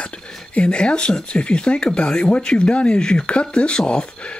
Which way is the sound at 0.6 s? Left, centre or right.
Left.